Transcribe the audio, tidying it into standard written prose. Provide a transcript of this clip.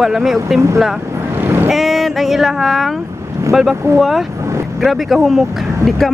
Lami og timpla. And ang ilahang balbacoa, grabe ka humok. Di ka